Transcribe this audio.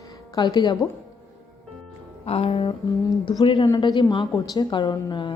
কালকে যাব। আর দুপুরের রান্নাটা যে মা করছে, কারণ